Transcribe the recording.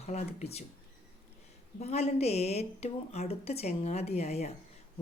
ആഹ്ലാദിപ്പിച്ചു. ബാലന്റെ ഏറ്റവും അടുത്ത ചങ്ങാതിയായ.